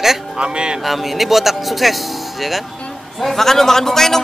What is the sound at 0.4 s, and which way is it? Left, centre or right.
Speech, right.